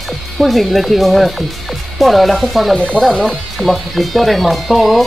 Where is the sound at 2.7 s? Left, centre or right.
Left.